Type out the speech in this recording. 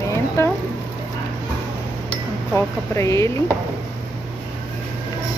Uma coca pra ele.